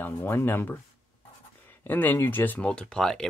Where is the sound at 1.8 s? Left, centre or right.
Left; by 3.2 s centre.